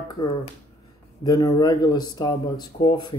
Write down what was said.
Darker than a regular Starbucks coffee.